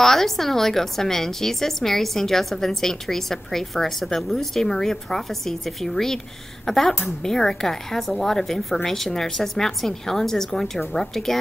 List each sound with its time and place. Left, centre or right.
0.0 s a woman's voice: centre